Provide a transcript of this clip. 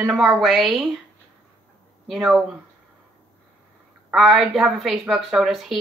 Zendimar Way. You know, I have a Facebook, so does he.